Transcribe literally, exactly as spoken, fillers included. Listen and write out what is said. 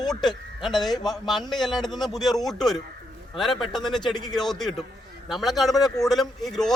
Root കണ്ടത്, മണ്ണ് ചെല്ലാടുത്തുനിന്ന് പുതിയ റൂട്ട് വരും. അന്നേരം പെട്ടെന്ന് തന്നെ ചെടിക്ക് ഗ്രോത്ത് കിട്ടും. നമ്മളെ കാണുമ്പോഴേ കൂടുതലും ഈ ഗ്രോത്ത്.